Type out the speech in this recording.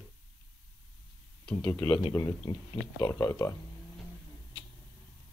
Tuntuu kyllä, että niinku nyt alkaa jotain.